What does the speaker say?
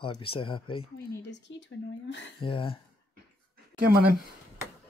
I'd be so happy. All you need is Key to annoy him. Yeah. Come on in.